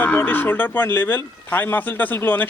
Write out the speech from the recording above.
Body shoulder point level, thigh muscle টাসেলগুলো অনেক।